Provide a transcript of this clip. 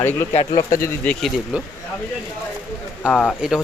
আর এগুলো ক্যাটালগটা যদি দেখিয়ে দিই এগুলো, এটা।